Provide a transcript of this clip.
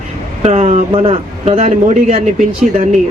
మన ప్రధాని మోడీ గారిని పిలిచి దాన్ని